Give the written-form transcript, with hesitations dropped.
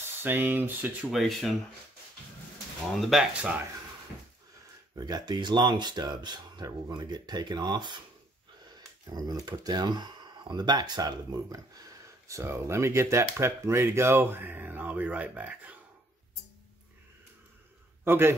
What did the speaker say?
Same situation on the back side. We got these long stubs that we're going to get taken off, and we're going to put them on the back side of the movement. So let me get that prepped and ready to go, and I'll be right back. Okay,